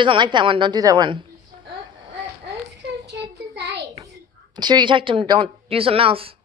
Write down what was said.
Doesn't like that one. Don't do that one. I was gonna check his eyes. Sure, you checked him. Don't use something else.